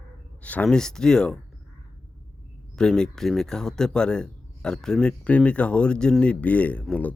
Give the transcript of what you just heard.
স্বামী স্ত্রীও প্রেমিক প্রেমিকা হতে পারে, আর প্রেমিক প্রেমিকা হওয়ার জন্যই বিয়ে মূলত।